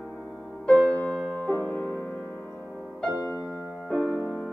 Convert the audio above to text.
(no speech)